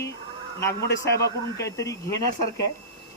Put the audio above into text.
नागमोडे साहेबाकडून काहीतरी घेण्यासारखं आहे.